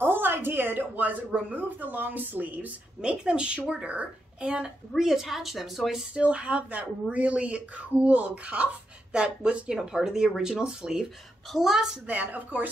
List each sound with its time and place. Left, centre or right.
0.0 s a woman's voice: right
3.0 s a woman's voice: centre
6.1 s speech: right; by 11.9 s centre
12.1 s a woman's voice: right